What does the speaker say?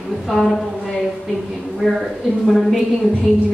Methodical way of thinking, where when I'm making a painting,